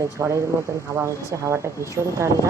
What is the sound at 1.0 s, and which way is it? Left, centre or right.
Speech, right.